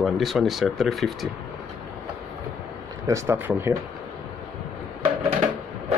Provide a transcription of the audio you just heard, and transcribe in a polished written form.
One. This one is 350. Let's start from here.